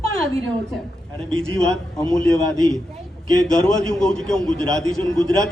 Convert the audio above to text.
પણ આવી રહ્યો છે. અને બીજી વાત, અમૂલ્ય વાત એ કે ગર્વથી હું કહું છું કે હું ગુજરાતી છું અને ગુજરાતી.